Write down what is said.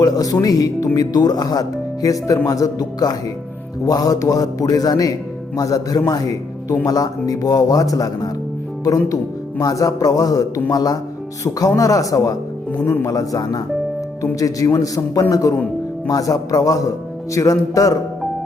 असूनही तुम्ही दूर आहात, हेच तर माझं दुःख आहे. वाहत वाहत पुढे जाणे माझा धर्म आहे, तो मला निभवावाच लागणार. परंतु माझा प्रवाह तुम्हाला सुखावणारा असावा म्हणून मला जाना. तुमचे जीवन संपन्न करून माझा प्रवाह चिरंतर.